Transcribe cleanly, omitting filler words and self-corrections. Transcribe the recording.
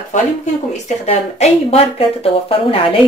الأطفال، يمكنكم استخدام أي ماركة تتوفرون عليها.